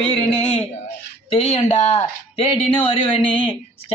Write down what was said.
உயிருன்னு தெரியும்டா, தேடின்னு வருவேன்னு.